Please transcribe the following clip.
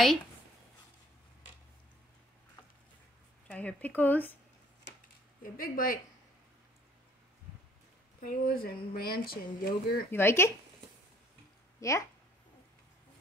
Try her pickles. Yeah, big bite. Pickles and ranch and yogurt. You like it? Yeah?